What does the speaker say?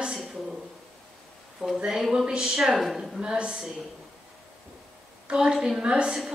Merciful, for they will be shown mercy. God be merciful.